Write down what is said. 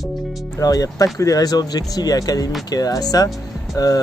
Alors il n'y a pas que des raisons objectives et académiques à ça.